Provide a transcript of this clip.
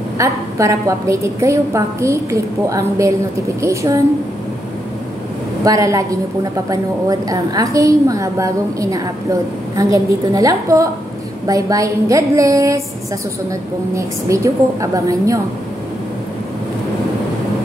At para po updated kayo, paki-click po ang bell notification para lagi nyo po napapanood ang aking mga bagong ina-upload. Hanggang dito na lang po. Bye-bye and God bless! Sa susunod pong next video ko, abangan nyo.